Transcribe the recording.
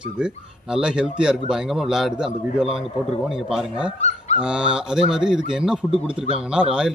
நல்லா ஹெல்த்தியாக இருக்குது, பயங்கரமாக விளையாடுது. அந்த வீடியோலாம் நாங்கள் போட்டிருக்கோம், நீங்கள் பாருங்கள். அதே மாதிரி இதுக்கு என்ன ஃபுட்டு கொடுத்துருக்காங்கன்னா ராயல்.